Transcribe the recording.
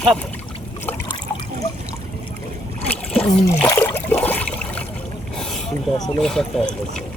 তিনটা মাছ চলে গেছে, একটা মাছ।